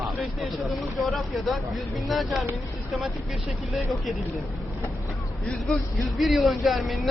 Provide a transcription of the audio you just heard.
Süreçte yaşadığımız coğrafyada yüz binlerce Ermeni sistematik bir şekilde yok edildi. 101 yıl önce Ermeniler